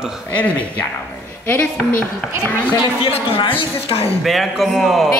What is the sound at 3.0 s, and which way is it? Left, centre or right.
Speech, left.